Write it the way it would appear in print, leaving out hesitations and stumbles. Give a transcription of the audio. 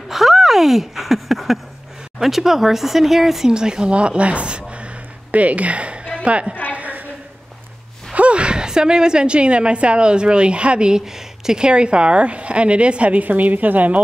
Hi! Once you put horses in here, it seems like a lot less big. But whew, somebody was mentioning that my saddle is really heavy to carry far, and it is heavy for me because I'm